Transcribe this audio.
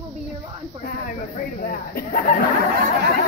Will be your law enforcement. I'm afraid of that.